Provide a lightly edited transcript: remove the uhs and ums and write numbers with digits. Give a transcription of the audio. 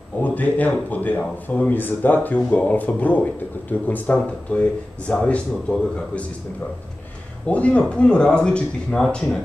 Ovo dl po d alfa vam je za dati ugao alfa broj, dakle to je konstanta, to je zavisno od toga kako je sistem projektovan. Ovde ima puno različitih načina.